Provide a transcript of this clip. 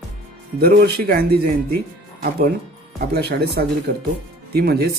दरवर्षी गांधी जयंती आपण आपल्या शाळेत साजरी करतो, ती म्हणजे.